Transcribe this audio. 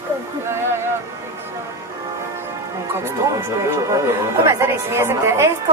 Jā. Un kāds Toms priekšā. Ko mēs darīsim? Iesim pie ēst.